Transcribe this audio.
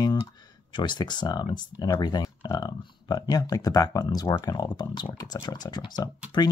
Joysticks and everything. But yeah, like the back buttons work and all the buttons work, etc., etc. So pretty.